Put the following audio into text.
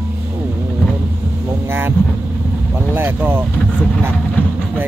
โอ้โห โรงงาน วันแรกก็ศึกหนักใหญ่